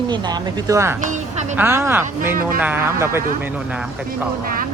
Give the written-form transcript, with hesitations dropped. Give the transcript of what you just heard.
มีน้ำไหมพี่ตัว มีค่ะ เมนูน้ำเราไปดูเมนูน้ำกันก่อน เมนูน้ำ.